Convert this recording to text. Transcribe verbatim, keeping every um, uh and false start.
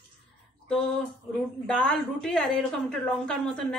তো ডাল, রুটি আর এরকম একটা লঙ্কার মতন।